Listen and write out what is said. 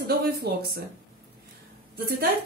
Садовые флоксы. Зацветают.